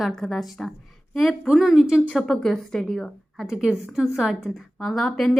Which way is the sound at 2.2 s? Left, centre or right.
Centre.